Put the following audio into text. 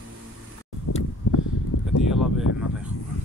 هادي هي la BM الاخوان.